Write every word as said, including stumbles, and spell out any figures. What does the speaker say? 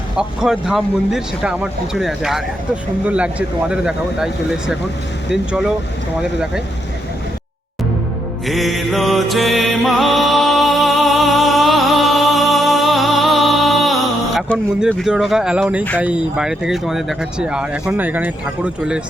অক্ষরধাম মন্দির, সেটা আমার পিছনে আছে। আর এত সুন্দর লাগছে, তোমাদের দেখাবো, তাই চলে এসেছি এখন। দেন চলো তোমাদের দেখাই। এলো যে মা। এখন মন্দিরের ভিতরে ঢোকা অ্যালাউ নেই, তাই বাইরে থেকেই তোমাদের দেখাচ্ছি। আর এখন না এখানে ঠাকুরও চলে এসেছে।